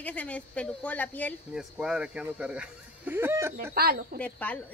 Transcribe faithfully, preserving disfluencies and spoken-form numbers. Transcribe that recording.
Que se me espelucó la piel. Mi escuadra que ando cargando. De palo. De palo.